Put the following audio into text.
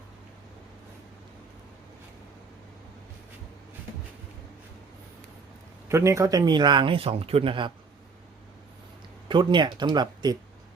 ชุดนี้เขาจะมีรางให้2ชุดนะครับ ชุดเนี่ยสำหรับติด